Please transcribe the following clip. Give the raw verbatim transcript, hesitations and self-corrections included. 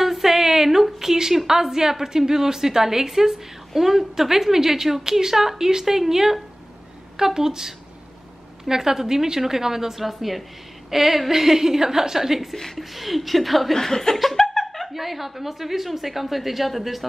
Se nuk kishim asgjë për t'i mbyllur sytë Aleksis, unë të vetme gjë që kisha ishte një kapuç nga këta të dimrit që nuk e kam vendosur asnjëherë. Edhe ja dhash Aleksit që ta vendosë kështu. Ja i hape, mos lëviz shumë se i kam thonjtë të gjatë derisa.